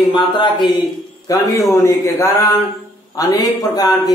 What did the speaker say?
मात्रा की कमी होने के कारण अनेक प्रकार की।